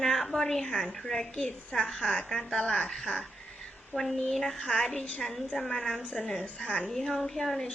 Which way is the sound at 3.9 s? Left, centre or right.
Centre.